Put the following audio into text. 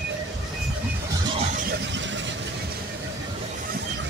(no speech)